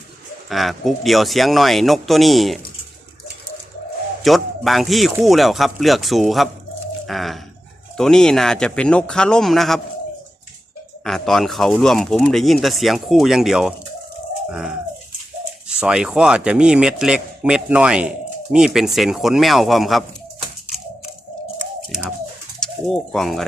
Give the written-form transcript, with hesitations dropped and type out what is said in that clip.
กุกเดียวเสียงน้อย นกตัวนี้ จดบางที่คู่แล้วครับ เลือกสู่ครับ ตัวนี้น่าจะเป็นนกคาล่มนะครับ ตอนเขาร่วมผมได้ยินแต่เสียงคู่อย่างเดียว สอยข้อจะมีเม็ดเล็กเม็ดน้อย มีเป็นเส้นขนแมวพร้อมครับ นี่ครับ โอ้กล่องก็